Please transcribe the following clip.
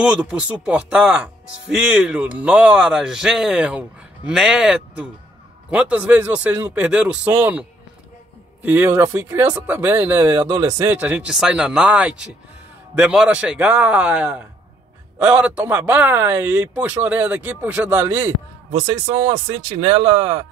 Tudo, por suportar os filhos, nora, genro, neto. Quantas vezes vocês não perderam o sono? E eu já fui criança também, né? Adolescente, a gente sai na night, demora a chegar, é hora de tomar banho, e puxa a orelha daqui, puxa dali. Vocês são uma sentinela.